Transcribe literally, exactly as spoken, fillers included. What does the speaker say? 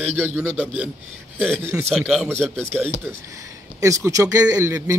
Ellos y uno también eh, sacábamos el pescadito. Escuchó que el mismo